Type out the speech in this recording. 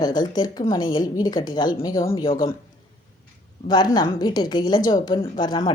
தெற்கு மனையில் வீடு கட்டினால் மிகவும் யோகம். வர்ணம் வீட்டிற்கு இளஞ்சிவப்பு வர்ணம்.